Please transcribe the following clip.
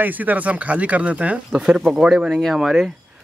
इसी तरह से हम खाली कर देते हैं। तो फिर पकौड़े बनेंगे हमारे।